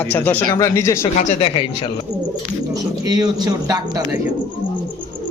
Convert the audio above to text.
আচ্ছা দর্শক, আমরা নিজস্ব খাঁচা দেখাই ইনশাল্লাহ। দর্শক, এই হচ্ছে ওর ডাকটা দেখেন।